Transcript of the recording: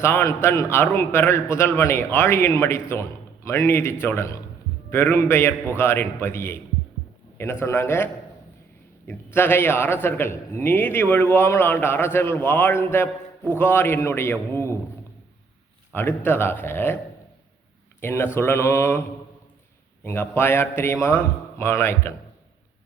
தான் தன் அரும் பெறல் புதல்வனை ஆழியின் மடித்தோன் மனுநீதி சோழன் பெரும்பெயர் புகாரின் பதியை. என்ன சொன்னாங்க? இத்தகைய அரசர்கள், நீதி வழுவாமல் ஆண்ட அரசர்கள் வாழ்ந்த புகார் என்னுடைய ஊர். அடுத்ததாக என்ன சொல்லணும்? எங்கள் அப்பா யார் தெரியுமா? மாநாய்க்கன்.